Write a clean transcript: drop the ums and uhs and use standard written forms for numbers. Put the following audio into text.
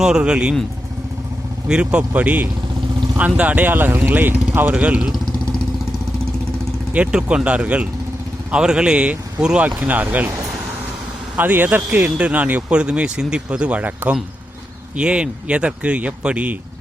முன்னோர்களின் விருப்பப்படி அந்த அடையாளங்களை அவர்கள் ஏற்றுக்கொண்டார்கள், அவர்களே உருவாக்கினார்கள். அது எதற்கு என்று நான் எப்பொழுதுமே சிந்திப்பது வழக்கம். ஏன், எதற்கு, எப்படி?